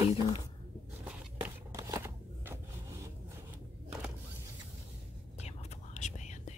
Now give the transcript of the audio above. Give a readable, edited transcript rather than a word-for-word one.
Either. Camouflage banding.